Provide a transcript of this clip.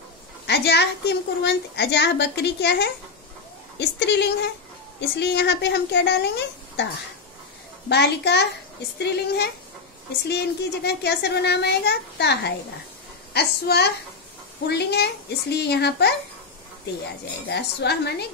अजाह किम कुर्वन्ति, अजाह बकरी क्या है? स्त्रीलिंग है, इसलिए यहाँ पे हम क्या डालेंगे? ताह। बालिका स्त्रीलिंग है, इसलिए इनकी जगह क्या सर्वनाम आएगा? ताह आएगा। अश्वाह पुल्लिंग है, इसलिए यहाँ पर ते आ जाएगा। अश्वाह माने।